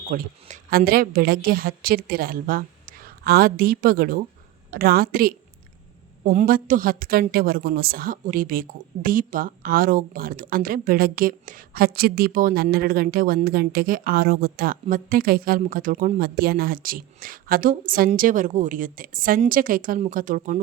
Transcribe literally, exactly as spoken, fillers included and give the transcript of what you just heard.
ಕೊಳ್ಳಿ. ಅಂದರೆ ಬೆಳಗ್ಗೆ ಹಚ್ಚಿರ್ತೀರ ಅಲ್ವಾ, ಆ ದೀಪಗಳು ರಾತ್ರಿ ಒಂಬತ್ತು ಹತ್ತು ಗಂಟೆವರೆಗೂ ಸಹ ಉರಿಬೇಕು. ದೀಪ ಆರೋಗಬಾರ್ದು. ಅಂದರೆ ಬೆಳಗ್ಗೆ ಹಚ್ಚಿದ ದೀಪ ಒಂದು ಹನ್ನೆರಡು ಗಂಟೆ ಒಂದು ಗಂಟೆಗೆ ಆರೋಗುತ್ತಾ, ಮತ್ತೆ ಕೈಕಾಲು ಮುಖ ತೊಳ್ಕೊಂಡು ಮಧ್ಯಾಹ್ನ ಹಚ್ಚಿ, ಅದು ಸಂಜೆವರೆಗೂ ಉರಿಯುತ್ತೆ. ಸಂಜೆ ಕೈಕಾಲು ಮುಖ ತೊಳ್ಕೊಂಡು.